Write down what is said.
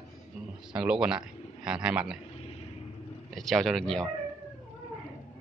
Sang lỗ còn lại, hàn hai mặt này để treo cho được nhiều.